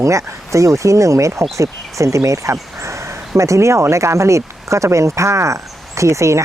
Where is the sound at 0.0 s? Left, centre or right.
Right.